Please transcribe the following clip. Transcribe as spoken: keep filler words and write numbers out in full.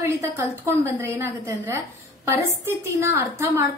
ಬೆಳೀತಾ ಕಲ್ತ್ಕೊಂಡ್ ಬಂದ್ರೆ ಏನಾಗುತ್ತೆ ಅಂದ್ರೆ ಪರಿಸ್ಥಿತಿನ ಅರ್ಥ.